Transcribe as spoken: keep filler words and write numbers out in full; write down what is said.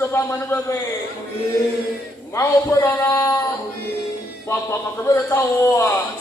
Ƒe amenuveve, Mawu ƒe lɔlɔ̃, Gbɔgbɔ Kɔkɔe be ɖeka wɔa.